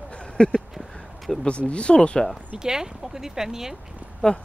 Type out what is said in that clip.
不是你说了算啊。你给，我给你翻脸。啊。